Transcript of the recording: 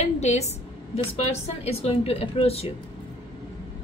Days this person is going to approach you.